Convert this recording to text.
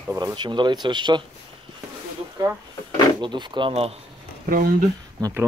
Dobra, lecimy dalej, co jeszcze? Lodówka. Lodówka na prąd. Na prąd.